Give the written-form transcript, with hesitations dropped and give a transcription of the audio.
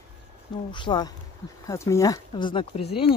Ну, ушла от меня в знак презрения.